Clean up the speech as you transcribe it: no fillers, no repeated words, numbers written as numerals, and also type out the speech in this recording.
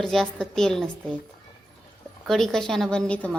जास्त तेल नसतं येत. कढी कशानं बनली तुम्हाला?